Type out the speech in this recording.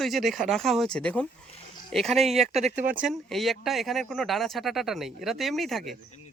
এই যে রাখা হয়েছে দেখুন, এখানে এই একটা দেখতে পাচ্ছেন, এই একটা, এখানে কোনো ডানা ছাটা টাটা নেই, এরা তো এমনিই থাকে।